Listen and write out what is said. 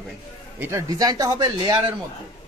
এটার ডিজাইনটা হবে লেয়ারের মধ্যে।